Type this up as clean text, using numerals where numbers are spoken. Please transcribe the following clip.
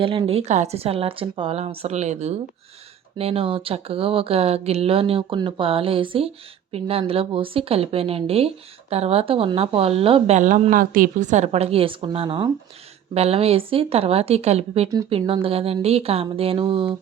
అండి, కాచి చల్లార్చిన పాలు అవసరం లేదు. నేను చక్కగా ఒక గిన్నెలోని కొన్ని పాలు వేసి పిండి అందులో పోసి కలిపానండి. తర్వాత ఉన్న పాలలో బెల్లం నాకు తీపికి సరిపడగా వేసుకున్నాను. బెల్లం వేసి తర్వాత ఈ కలిపి పెట్టిన పిండి ఉంది కదండి, ఈ కామధేను.